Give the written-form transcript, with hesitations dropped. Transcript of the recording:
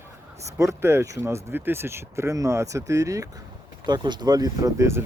Sportage у нас 2013 рік, також 2 літра дизель.